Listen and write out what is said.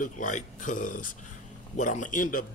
Look like, cause what I'm gonna end up